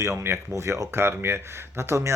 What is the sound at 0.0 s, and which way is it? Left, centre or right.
Speech, right.